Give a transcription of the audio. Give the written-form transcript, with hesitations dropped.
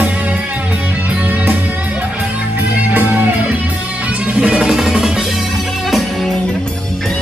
(no speech)